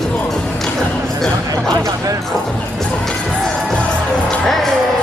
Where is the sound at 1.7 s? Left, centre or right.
Right.